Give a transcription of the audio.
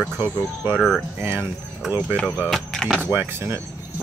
Cocoa butter and a little bit of beeswax in it.